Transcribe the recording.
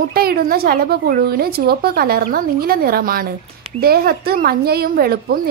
മുട്ടയിടുന്ന ശലഭപ്പുഴുവിന് ചുവപ്പ് കലർന്ന നീല നിറമാണ്. ദേഹത്ത് മഞ്ഞയും വെളുപ്പും.